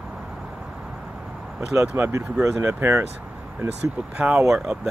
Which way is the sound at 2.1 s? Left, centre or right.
Right.